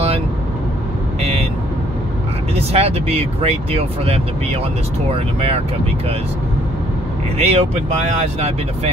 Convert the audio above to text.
And this had to be a great deal for them to be on this tour in America, because they opened my eyes, and I've been a fan.